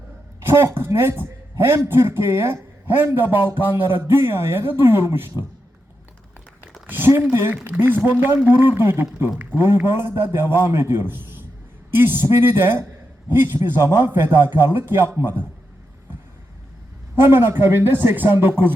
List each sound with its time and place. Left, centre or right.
0.5 s a man's voice: right
6.8 s a sound: right
7.3 s a man's voice: right
17.2 s a man's voice: right